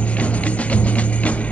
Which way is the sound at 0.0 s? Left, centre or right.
Left.